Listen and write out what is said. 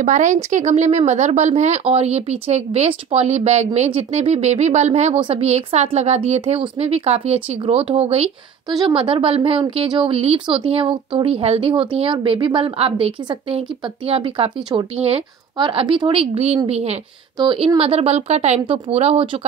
12 inch के गमले में मदर बल्ब हैं और ये पीछे एक waste poly bag में जितने भी बेबी बल्ब हैं वो सभी एक साथ लगा दिए थे, उसमें भी काफ़ी अच्छी ग्रोथ हो गई। तो जो मदर बल्ब है उनके जो लीव्स होती हैं वो थोड़ी हेल्दी होती हैं और बेबी बल्ब आप देख ही सकते हैं कि पत्तियां भी काफ़ी छोटी हैं और अभी थोड़ी ग्रीन भी हैं। तो इन मदर बल्ब का टाइम तो पूरा हो चुका।